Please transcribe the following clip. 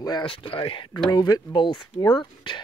Last I drove it, both worked.